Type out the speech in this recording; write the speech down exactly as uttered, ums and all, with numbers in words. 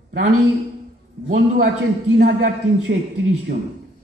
প্রাণী বন্ধু আছেন তিন হাজার তিনশো একত্রিশ জন।